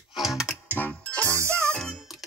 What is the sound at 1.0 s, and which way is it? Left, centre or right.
Music, left.